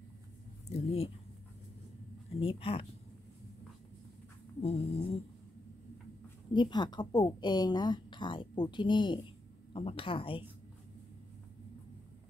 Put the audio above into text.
ดูนี่ อันนี้ผัก นี่ผักเขาปลูกเองนะ ขายปลูกที่นี่ เอามาขาย